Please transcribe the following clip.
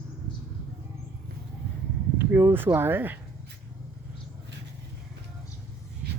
วิวสวย